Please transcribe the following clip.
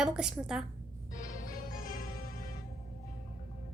잘 먹겠습니다.